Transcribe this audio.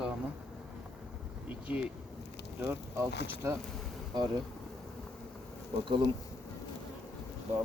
Mı? 2, 4, 6 çıta arı. Bakalım.